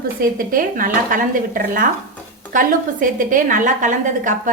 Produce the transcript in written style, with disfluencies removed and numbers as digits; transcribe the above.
உப்பு சேர்த்துட்டு நல்லா கலந்து விட்டுறலாம். கல்லுப்பு சேர்த்துட்டு நல்லா கலந்ததுக்கு அப்புறம்.